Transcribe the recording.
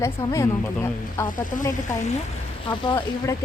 സമയം നോക്കില്ല. 10 മണിയൊക്കെ കഴിഞ്ഞു. അപ്പോൾ ഇവിടെയൊക്കെ.